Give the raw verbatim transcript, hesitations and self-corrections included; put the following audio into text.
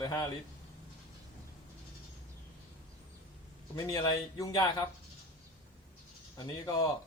เลย ห้า ลิตร ไม่มีอะไรยุ่งยากครับ อันนี้ก็